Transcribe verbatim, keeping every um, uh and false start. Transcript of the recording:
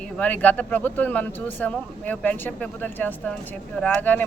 మరి గత ప్రభుత్వం మనం చూసాము, మేము పెన్షన్ పెంపుదల చేస్తామని చెప్పి రాగానే.